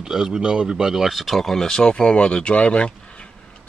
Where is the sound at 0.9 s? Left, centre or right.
Centre; by 3.2 s left.